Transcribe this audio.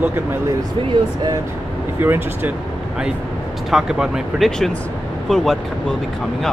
Look at my latest videos, and if you're interested, I talk about my predictions for what will be coming up.